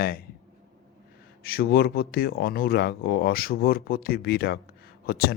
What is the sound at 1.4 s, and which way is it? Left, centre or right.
Speech, left.